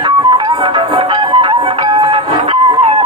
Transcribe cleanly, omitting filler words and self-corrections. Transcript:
(no speech)